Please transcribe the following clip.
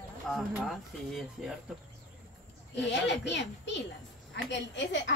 Ajá, sí, es cierto. Y él es bien pilas. Aquel, ese,